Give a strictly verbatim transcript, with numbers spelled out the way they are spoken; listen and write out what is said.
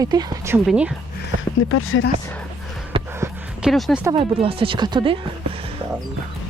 Йти, чом би ні? Не перший раз. Кирюш, не ставай, будь ласочка, туди.